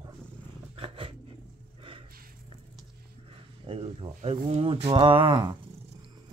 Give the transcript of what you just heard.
아이고 좋아. 아이고 좋아.